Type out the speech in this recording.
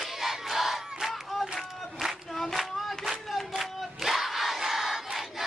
يا حلب حنا معك إلى الموت.